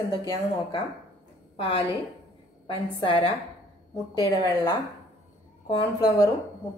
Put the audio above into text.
എന്തൊക്കെയാണെന്ന് നോക്കാം. പാല്, പഞ്ചസാര, മുട്ടയുടെ വെള്ള, കോൺഫ്ലവറും.